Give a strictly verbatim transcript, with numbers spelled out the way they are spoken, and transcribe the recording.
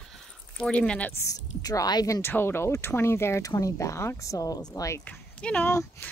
forty minutes drive in total, twenty there, twenty back. So like, you know,